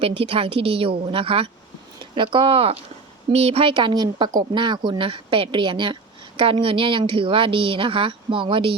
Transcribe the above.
เป็นทิศทางที่ดีอยู่นะคะ แล้วก็ มีไพ่การเงินประกบหน้าคุณนะ8เหรียญเนี่ย การเงินเนี่ยยังถือว่าดีนะคะ มองว่าดี